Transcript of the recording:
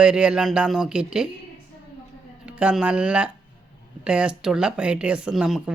എല്ലാം ഉണ്ടാന്ന് നോക്കിയിട്ട് എടുക്കാൻ. നല്ല ടേസ്റ്റുള്ള ഫ്രൈഡ് റൈസ് നമുക്ക്.